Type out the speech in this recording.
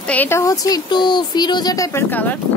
তো এটা হচ্ছে একটু ফিরোজা টাইপের কালার।